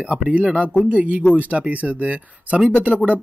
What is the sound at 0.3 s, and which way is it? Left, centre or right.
Speech, right.